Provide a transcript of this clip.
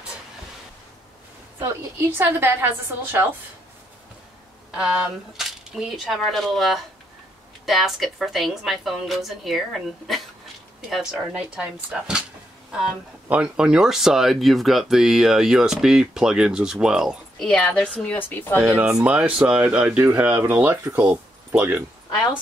So each side of the bed has this little shelf. We each have our little basket for things. My phone goes in here, and we have our nighttime stuff. On your side, you've got the USB plugins as well. Yeah, there's some USB plugins. And on my side, I do have an electrical plugin. I also